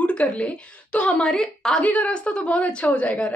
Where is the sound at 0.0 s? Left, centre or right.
Centre.